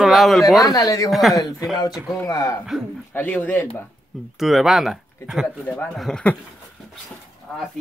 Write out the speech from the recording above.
Lado del borde. Le dijo el finado Chicón al hijo de él, va. Tu devana. Qué chula tu devana. Ah, sí.